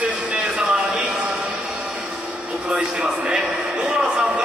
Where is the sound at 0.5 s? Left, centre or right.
Right.